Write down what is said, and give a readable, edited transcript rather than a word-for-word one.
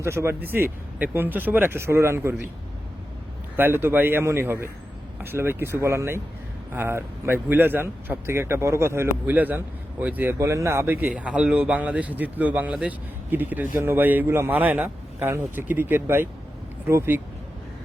50 over দিছি, এই 50 over 116 run করবি, তাইলে তো ভাই এমনই হবে। আসলে ভাই কিছু বলার নাই। আর ভাই ভুলা যান, সব থেকে একটা বড় কথা হলো ভুলা যান, ওই যে বলেন না আবেগে হারলো বাংলাদেশ জিতলো বাংলাদেশ, ক্রিকেটের জন্য ভাই এইগুলো মানায় না। কারণ হচ্ছে ক্রিকেট ভাই রফিক।